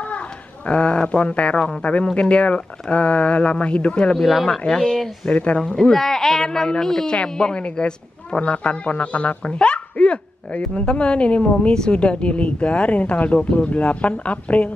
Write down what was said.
Pohon terong, tapi mungkin dia lama hidupnya lebih lama ya dari terong. Pada mainan kecebong ini guys, ponakan-ponakan aku nih. Iya. Teman-teman, ini Momi sudah di Ligar, ini tanggal 28 April.